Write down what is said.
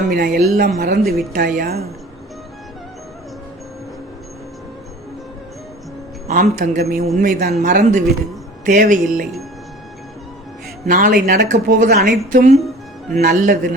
எல்லாம் மறந்து விட்டாயா? ஆம் தங்கமே, உண்மைதான், மறந்துவிடு, தேவையில்லை. நாளை நடக்கப் போவது அனைத்தும் நல்லது.